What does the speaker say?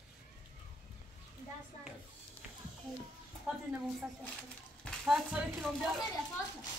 فاطمه نمون سکت. فاطمه کیلوم بیار.